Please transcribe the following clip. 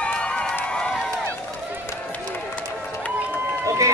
Okay.